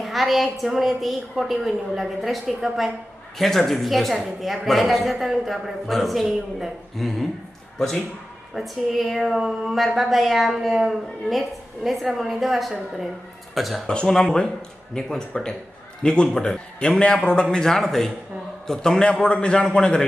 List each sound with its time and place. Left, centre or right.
0.0 s speech: centre
13.8 s a man's voice: centre